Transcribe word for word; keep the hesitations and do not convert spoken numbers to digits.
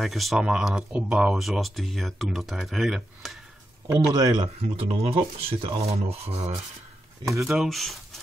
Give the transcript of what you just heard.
Kijk, is het allemaal aan het opbouwen zoals die uh, toen dat tijd reden. Onderdelen moeten er nog op, zitten allemaal nog uh, in de doos.